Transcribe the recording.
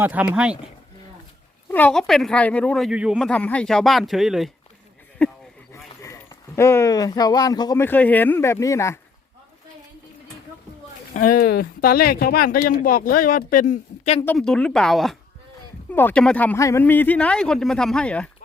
มาทำให้ เราก็เป็นใครไม่รู้นะอยู่ๆมาทำให้ชาวบ้านเฉยเลย เออ ชาวบ้านเขาก็ไม่เคยเห็นแบบนี้นะ เออ ตอนแรกชาวบ้านก็ยังบอกเลยว่าเป็นแก๊งต้มตุนหรือเปล่าอ่ะ บอกจะมาทำให้มันมีที่ไหนคนจะมาทำให้เหรอ